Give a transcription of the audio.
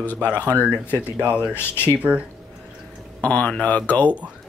It was about $150 cheaper on Goat.